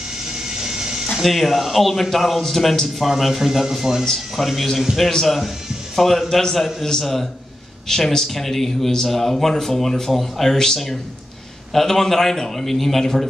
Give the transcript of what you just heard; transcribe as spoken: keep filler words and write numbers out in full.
The uh, old McDonald's Demented Farm, I've heard that before. It's quite amusing. There's a fellow that does that is uh, Seamus Kennedy, who is a wonderful, wonderful Irish singer. Uh, the one that I know. I mean, he might have heard it.